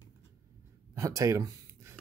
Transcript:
Tatum.